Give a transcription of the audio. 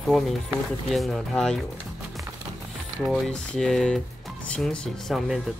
说明书这边呢，它有说一些清洗上面的。